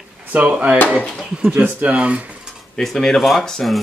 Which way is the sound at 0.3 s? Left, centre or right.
Right.